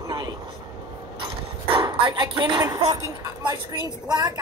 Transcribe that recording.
Night. I can't even fucking... My screen's black.